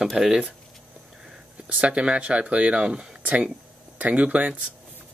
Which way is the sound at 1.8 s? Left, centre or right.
Right.